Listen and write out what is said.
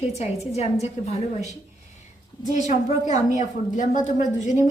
সে চাইছে যে আমি যাকে ভালোবাসি, যে সম্পর্কে আমি এফোর্ট দিলাম বা তোমরা দুজনে।